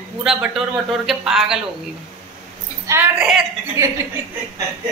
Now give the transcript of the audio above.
पूरा बटोर बटोर के पागल हो गई। अरे।